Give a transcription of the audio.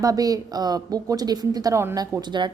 ভাবে বুক করছে, ডেফিনেটলি তারা অন্যায় করছে। যারা।